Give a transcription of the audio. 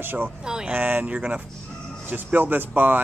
Oh, yeah. And you're going to just build this bond.